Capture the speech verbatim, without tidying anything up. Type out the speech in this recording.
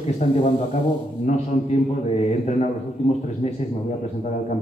Que están llevando a cabo no son tiempo de entrenar los últimos tres meses, me voy a presentar al campeonato.